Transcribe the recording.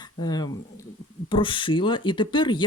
Прошила, і тепер я.